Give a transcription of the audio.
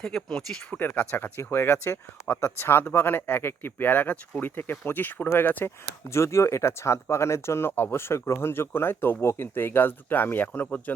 থেকে 25 ফুটের কাছাকাছি হয়ে গেছে। অর্থাৎ ছাদ বাগানে এক একটি পেয়ারা গাছ 20 থেকে 25 ফুট হয়ে গেছে। যদিও এটা ছাদ বাগানের জন্য অবশ্যই গ্রহণযোগ্য নয়, তবুও কিন্তু এই গাছ দুটো আমি এখনও পর্যন্ত।